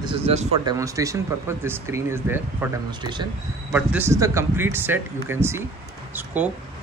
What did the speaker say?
This is just for demonstration purpose. This screen is there for demonstration, but this is the complete set. You can see scope.